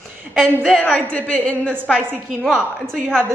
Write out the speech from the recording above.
And then I dip it in the spicy quinoa. And so you have this.